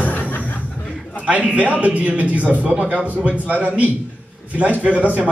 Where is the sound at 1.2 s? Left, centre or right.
Right.